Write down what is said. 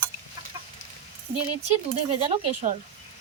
দিয়ে দিচ্ছি দুধে ভেজানো কেশর।